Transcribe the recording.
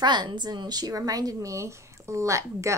Friends, and she reminded me, let go.